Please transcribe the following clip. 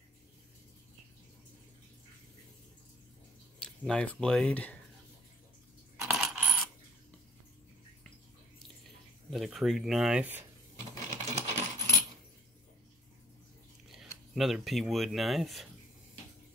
Knife blade. Another crude knife. Another P-wood knife.